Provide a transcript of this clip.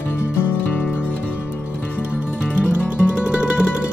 (no speech)